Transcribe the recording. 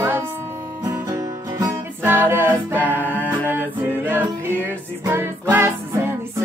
Loves me. It's not as bad as it appears. He wears glasses and he